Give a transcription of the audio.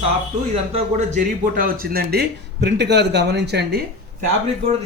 Soft. ఇదంతా కూడా జరీ బూటా వచ్చిందండి, ప్రింట్ కాదు, గమనించండి. ఫ్యాబ్రిక్ కూడా.